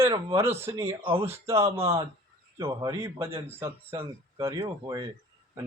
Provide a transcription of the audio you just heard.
વર્ષની અવસ્થામાં જો હરિભજન સત્સંગ કર્યો હોય.